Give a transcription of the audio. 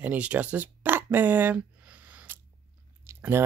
And he's dressed as Batman. Now,